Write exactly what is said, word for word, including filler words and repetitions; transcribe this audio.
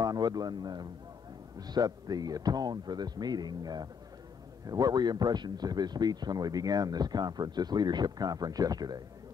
Ron Woodland uh, set the tone for this meeting. Uh, what were your impressions of his speech when we began this conference, this leadership conference yesterday?